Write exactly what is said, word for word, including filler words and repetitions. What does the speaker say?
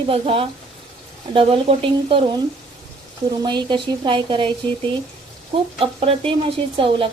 बघा, double coating करून सुरमई कशी फ्राय करायची ती खूप अप्रतिम अशी चव लागते.